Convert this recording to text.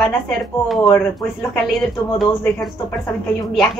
Van a ser por, pues los que han leído el tomo 2 de Heartstopper saben que hay un viaje.